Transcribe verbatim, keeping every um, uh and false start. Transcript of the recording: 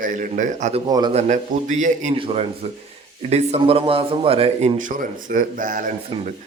കയ്യിലുണ്ട്. അതുപോലെ തന്നെ പുതിയ ഇൻഷുറൻസ്, ഡിസംബർ മാസം വരെ ഇൻഷുറൻസ് ബാലൻസ് ഉണ്ട്.